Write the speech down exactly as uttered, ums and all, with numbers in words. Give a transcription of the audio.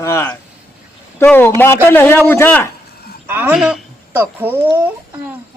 હા, તો મારે તો નહીં આવું, જા. આ ને તખો.